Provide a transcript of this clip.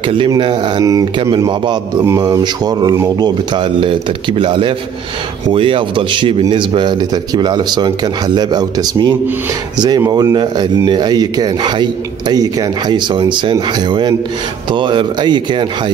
اتكلمنا هنكمل مع بعض مشوار الموضوع بتاع تركيب الأعلاف، وإيه أفضل شيء بالنسبة لتركيب العلف سواء كان حلاب أو تسمين. زي ما قلنا ان اي كائن حي، اي كائن حي سواء إنسان، حيوان، طائر، اي كائن حي.